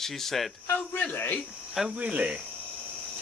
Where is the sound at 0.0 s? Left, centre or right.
Centre.